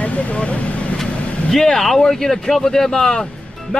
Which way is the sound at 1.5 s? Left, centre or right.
Centre.